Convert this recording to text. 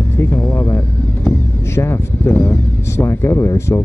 Taking a lot of that shaft slack out of there, so.